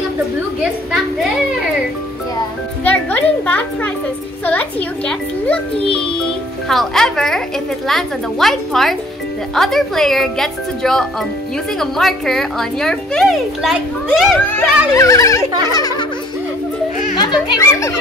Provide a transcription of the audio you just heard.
Of the blue gifts back there. Yeah. They're good and bad prizes, so let's see who gets lucky. However, if it lands on the white part, the other player gets to draw using a marker on your face, like this, Sally! That's okay with me.